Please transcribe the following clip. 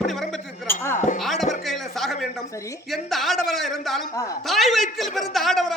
வரம் பெற்றிருக்கிறான். ஆடவர் கையில சாக வேண்டும். சரி. எந்த ஆடவரா இருந்தாலும் தாய் வயிற்றில் பிறந்த ஆடவரா.